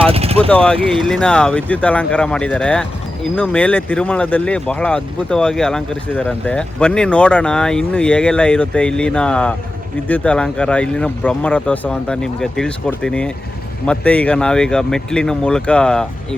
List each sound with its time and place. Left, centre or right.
0.0 s vehicle: centre
0.5 s speech: centre